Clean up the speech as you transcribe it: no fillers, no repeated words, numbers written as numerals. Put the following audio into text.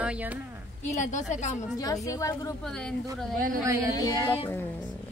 No, yo no. Y las 12 camas. Yo sigo al grupo de enduro de Bueno,